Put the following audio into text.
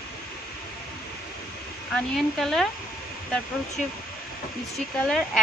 Onion colour, তারপর হচ্ছে মিষ্টি কালার।